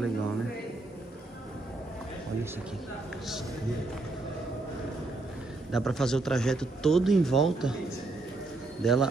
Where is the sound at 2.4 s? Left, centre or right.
Centre.